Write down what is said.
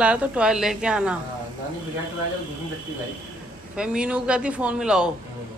तो टॉयल लेके आना। नानी बगैर टॉयल घुस नहीं सकती भाई। फिर मीनू कहती फोन मिलाओ।